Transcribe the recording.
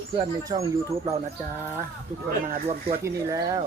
เพื่อนในช่อง YouTube เรานะจ๊ะ ทุกคนมารวมตัวที่นี่แล้ว